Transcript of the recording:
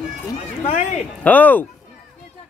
हो।